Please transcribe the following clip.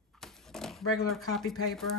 Regular copy paper.